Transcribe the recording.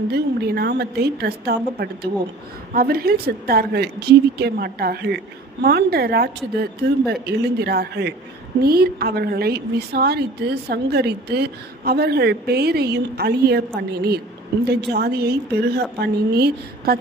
உம்முடைய நாமத்தை பிரஸ்தாபப்படுத்துவோம். அவர்கள் செத்தார்கள், ஜீவிக்க மாட்டார்கள். மாண்ட இராட்சதர் திரும்ப எழுந்திரார்கள். நீர் அவர்களை விசாரித்து சங்கரித்து அவர்கள் பேரையும் அழிய பண்ணினீர். இந்த ஜாதியை பெருக பண்ணினீர்.